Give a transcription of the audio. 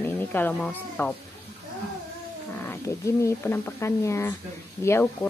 Ini kalau mau stop. Nah, kayak gini penampakannya. Dia ukur.